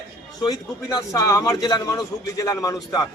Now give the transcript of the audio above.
শহীদ গোপীনাথ সাহা আমার জেলার মানুষ, হুগলি জেলার মানুষটা।